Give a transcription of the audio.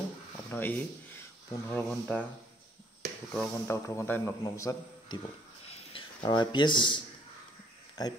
আপোনাৰ এই 15 ঘণ্টা, 17 ঘণ্টা, 18 ঘণ্টা নতুন অৱস্থাত দিব। আৰু IPS।